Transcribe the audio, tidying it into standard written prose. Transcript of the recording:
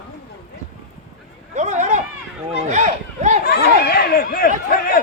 열어 열어. 오.